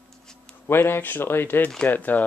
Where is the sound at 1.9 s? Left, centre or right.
Left.